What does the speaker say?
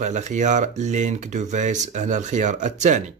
على خيار link device على الخيار الثاني.